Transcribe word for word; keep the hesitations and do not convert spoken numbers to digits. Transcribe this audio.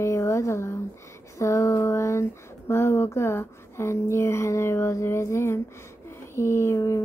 Was alone. So when Bob woke up and knew Henry was with him, he.